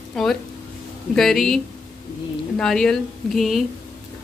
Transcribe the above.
और गरी, नारियल, घी।